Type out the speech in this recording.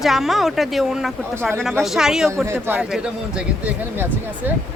জামা ওটা দিয়ে ওড়না করতে পারবেন, আবার শাড়িও করতে পারবেন। যেটা মন চায়, কিন্তু এখানে ম্যাচিং আছে।